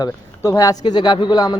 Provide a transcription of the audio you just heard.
হবে। তো ভাই আজকে যে গাভীগুলো আমাদের।